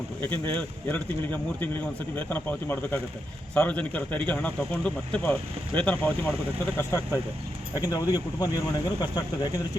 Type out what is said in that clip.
ಯಾಕೆಂದರೆ 2 ತಿಂಗಳಿಗೆ, 3 ತಿಂಗಳಿಗೆ ಒಂದು ಸತಿ ವೇತನ ಪಾವತಿ ಮಾಡಬೇಕಾಗುತ್ತೆ. ಸಾರ್ವಜನಿಕರ ತೆರಿಗೆ ಹಣ ತಗೊಂಡು ಮತ್ತೆ ವೇತನ ಪಾವತಿ ಮಾಡಬೇಕಾಗ್ತದೆ, ಕಷ್ಟ ಆಗ್ತಾ ಇದೆ. ಯಾಕೆಂದರೆ ಅವರಿಗೆ ಕುಟುಂಬ ನಿರ್ವಹಣೆಗೂ ಕಷ್ಟ ಆಗ್ತದೆ. ಯಾಕೆಂದರೆ.